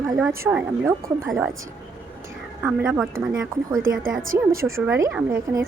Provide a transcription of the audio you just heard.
ভালো আছো আর আমরাও খুব ভালো আছি। আমরা বর্তমানে এখন হলদিয়াতে আছি, আমার শ্বশুরবাড়ি। আমরা এখানে।